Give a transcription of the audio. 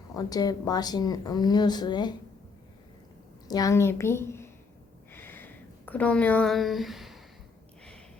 어제 마신 음료수의 양의 비. 그러면.